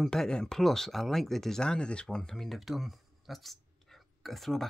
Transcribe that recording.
Better, and plus I like the design of this one. I mean, they've done, that's a throwback.